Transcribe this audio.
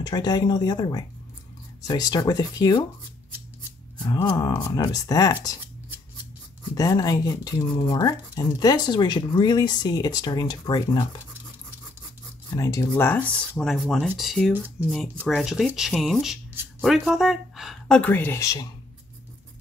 Try diagonal the other way. So I start with a few. Oh, notice that. Then I get do more, and this is where you should really see it starting to brighten up. And I do less when I want it to make gradually change. What do we call that? A gradation.